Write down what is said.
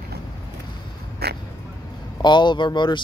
All of our